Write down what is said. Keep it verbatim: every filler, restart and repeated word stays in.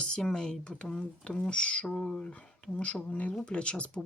Сімей, бо тому, тому що, тому що вони луплять, зараз.